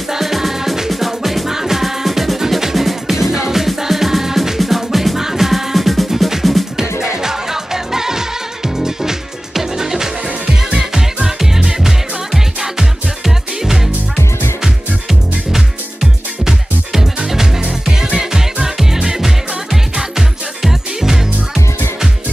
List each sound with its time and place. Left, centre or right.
0.1 s music: centre
15.0 s music: centre